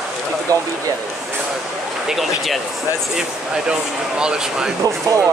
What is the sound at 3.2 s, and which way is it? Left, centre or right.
Speech, centre.